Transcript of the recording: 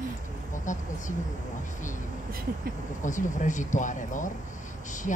Invocat Consiliul, ar fi Consiliul Vrăjitoarelor și